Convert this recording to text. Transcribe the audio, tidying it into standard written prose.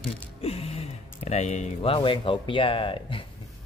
Cái này quá quen thuộc với.